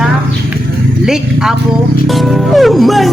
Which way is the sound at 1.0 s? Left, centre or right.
Centre.